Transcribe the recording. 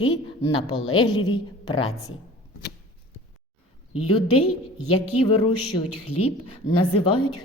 Наполегливій праці. Людей, які вирощують хліб, називають.